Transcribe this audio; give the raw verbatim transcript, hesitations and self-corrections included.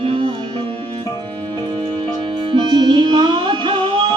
যে কথা।